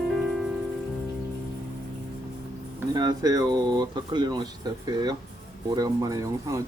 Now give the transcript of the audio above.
안녕하세요. 더클린워시 대표예요. 오래간만에 영상을